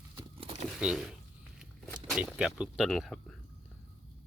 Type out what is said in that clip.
นี่ ติดเกือบทุกต้นครับ